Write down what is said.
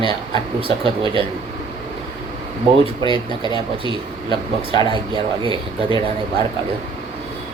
આટલું સખત વજન. બહુ જ પ્રયત્ન કર્યા પછી લગભગ 11:30 વાગે ગધેડાને બહાર કાઢ્યો.